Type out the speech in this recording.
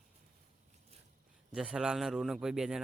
જસાલાલના રોનકભાઈ બે જણા.